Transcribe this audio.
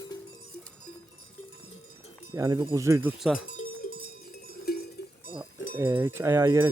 Yani bir kuzuyu tutsa hiç ayağı yere.